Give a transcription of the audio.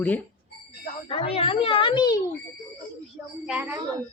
আমি আমি আমি।